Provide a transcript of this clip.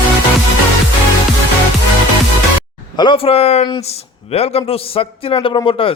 Hello friends, welcome to Sakthi Land Promoters.